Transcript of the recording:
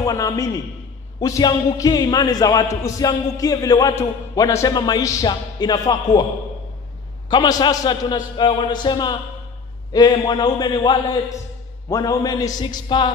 Wanaamini. Usiangukie imani za watu, usiangukie vile watu wanasema maisha inafaa kuwa. Kama sasa wanasema mwanaume ni wallet, mwanaume ni six pack.